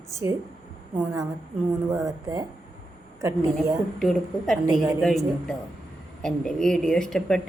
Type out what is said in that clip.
മൂന്ന് ഭാഗത്തെ കട്ട് ചെയ്യുക. കുട്ടിയുടുപ്പ് കട്ട് ചെയ്ത് കഴിഞ്ഞു കേട്ടോ. എന്റെ വീഡിയോ ഇഷ്ടപ്പെട്ട.